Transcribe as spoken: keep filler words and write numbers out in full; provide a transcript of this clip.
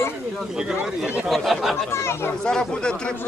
Зараз буде три.